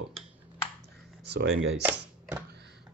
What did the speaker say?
So, ayan guys.